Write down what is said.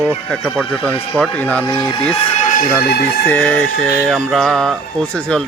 একটা পর্যটন spot Inani beach. Inani বিচে এসে আমরা পৌঁছেছি।